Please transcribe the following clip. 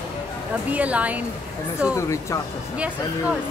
Be aligned. And also to recharge yourself. Yes, of course.